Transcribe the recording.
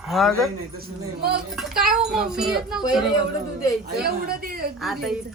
हा का? मग काय हो मम्मी, येत नव्हतं. पहिले एवढं दूध यायचं. एवढं आता.